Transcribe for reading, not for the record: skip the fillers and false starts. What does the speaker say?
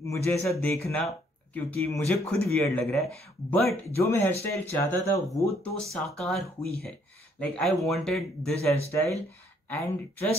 मुझे ऐसा देखना, क्योंकि मुझे खुद वियर्ड लग रहा है। बट जो मैं हेयर स्टाइल चाहता था वो तो साकार हुई है। Like I wanted this hair style and trust.